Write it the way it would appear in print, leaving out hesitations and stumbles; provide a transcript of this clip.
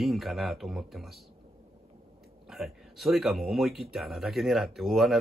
いんかなと思ってます。はい。それかもう思い切って穴だけ狙って大穴。